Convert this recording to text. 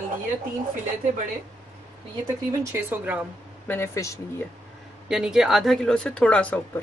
ली है, 3 फिले थे बड़े, तो ये तकरीबन 600 ग्राम मैंने फ़िश ली है, यानी कि आधा किलो से थोड़ा सा ऊपर।